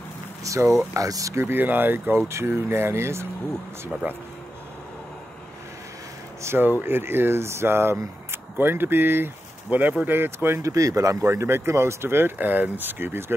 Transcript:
So as Scooby and I go to Nanny's, ooh, see my breath. So it is going to be whatever day it's going to be, but I'm going to make the most of it, and Scooby's going